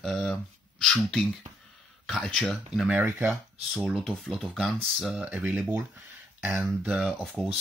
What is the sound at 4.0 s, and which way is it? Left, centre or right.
Speech, centre.